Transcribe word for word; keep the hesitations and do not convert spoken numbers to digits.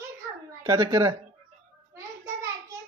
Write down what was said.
क्या चक्कर है?